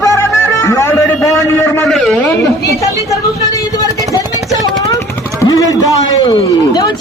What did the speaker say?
అన్నారు. You already born your mother womb. నీ తల్లి గర్భంలోనే ఇదివరకు జన్మించావు. You will die. నువ్వు.